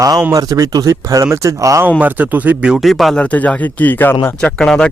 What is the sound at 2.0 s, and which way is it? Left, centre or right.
Speech, right.